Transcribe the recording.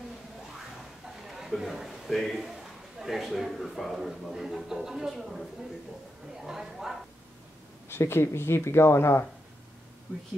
But no, they, actually, her father and mother were both just wonderful people. She keep you going, huh? We keep.